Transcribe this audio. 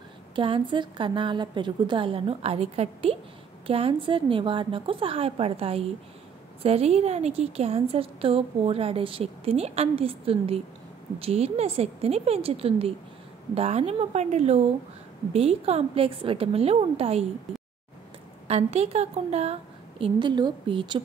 Cancer కణాల పెరుగుదలను అరికట్టి cancer నివారణకు సహాయపడతాయి. శరీరానికి క్యాన్సర్తో పోరాడే శక్తిని అందిస్తుంది. జీర్ణశక్తిని పెంచుతుంది. దానిమ్మ పండులో బి కాంప్లెక్స్ విటమిన్లు ఉంటాయి. అంతేకాకుండా ఇందులో పీచు.